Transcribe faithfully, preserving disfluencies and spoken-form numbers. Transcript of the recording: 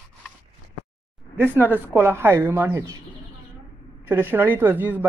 This knot is called a highwayman hitch. Traditionally, it was used by